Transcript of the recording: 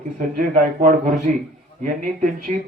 की संजय गायकवाड गुरुजी यांनी त्यांची.